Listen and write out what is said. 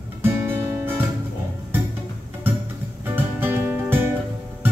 (no speech)